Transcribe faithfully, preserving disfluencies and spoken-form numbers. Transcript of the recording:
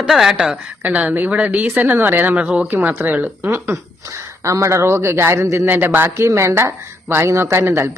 കേട്ടോ. കണ്ടോ, ഇവിടെ ഡീസന്റ് എന്ന് പറയാൻ നമ്മുടെ റോക്കി മാത്രമേ ഉള്ളൂ. ഉം ഉം. നമ്മുടെ റോക്കി ആരും തിന്നതിന്റെ ബാക്കിയും വേണ്ട, വാങ്ങി നോക്കാനും താല്പര്യം.